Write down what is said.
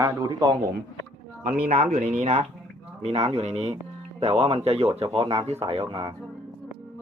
ดูที่กองผม มันมีน้ำอยู่ในนี้นะ มีน้ำอยู่ในนี้ แต่ว่ามันจะหยดเฉพาะน้ำที่ใสออกมา